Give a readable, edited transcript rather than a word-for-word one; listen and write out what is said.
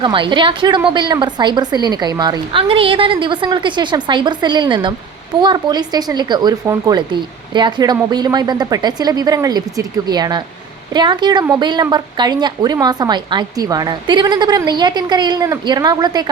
രാഖിയുടെ mobile number cyber സെല്ലിന് കൈമാറി. അങ്ങനെ ഏതാനും ദിവസങ്ങൾക്ക് ശേഷം സൈബർ സെല്ലിൽ നിന്നും പൂവാർ പോലീസ് സ്റ്റേഷനിലേക്ക് ഒരു ഫോൺ കോൾ എത്തി. രാഖിയുടെ മൊബൈലുമായി ബന്ധപ്പെട്ട് ചില വിവരങ്ങൾ ലഭിച്ചിരിക്കുകയാണ്. രാഖിയുടെ മൊബൈൽ നമ്പർ കഴിഞ്ഞ ഒരു മാസമായി ആക്റ്റീവാണ്. തിരുവനന്തപുരം നെയ്യാറ്റിൻകരയിൽ നിന്നും എറണാകുളത്തേക്കാണ്.